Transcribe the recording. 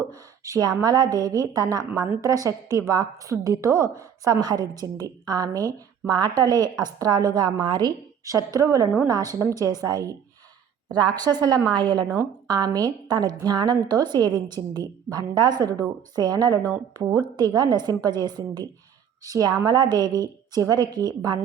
శ్యామలాదేవి తన మంత్రశక్తి వాక్శుద్ధితో సంహరించింది. ఆమె మాటలే అస్త్రాలుగా మారి శత్రువులను నాశనం చేశాయి. రాక్షసుల మాయలను ఆమె తన జ్ఞానంతో ఛేదించింది. భండాసురుడు సేనలను పూర్తిగా నశింపజేసింది. శ్యామలాదేవి చివరికి.